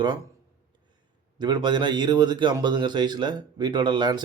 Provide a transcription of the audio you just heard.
இந்த வீடு பார்த்தீங்கன்னா 20க்கு 50ங்கிற சைஸில் வீட்டோட லேண்ட்.